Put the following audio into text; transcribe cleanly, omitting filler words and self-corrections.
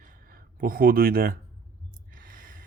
По ходу йде.